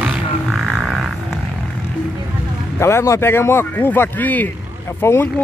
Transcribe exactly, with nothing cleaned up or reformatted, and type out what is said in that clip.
Galera, nós pegamos uma curva aqui. Foi o único